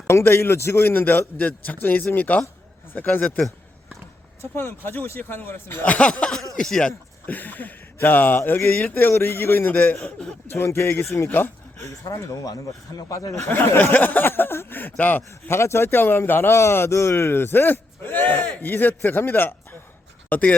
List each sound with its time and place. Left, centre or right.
0.1 s a man's voice: left
4.4 s a man's voice: left
5.8 s speech: centre
7.3 s a man's voice: left
9.9 s speech: centre
10.5 s a man's voice: left
11.8 s speech: left
13.5 s speech: left
15.3 s a man's voice: left